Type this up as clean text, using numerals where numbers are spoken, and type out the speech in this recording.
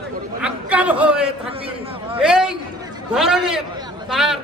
আজ্ঞাবহ হয়ে থাকি। এই ধরনের তার।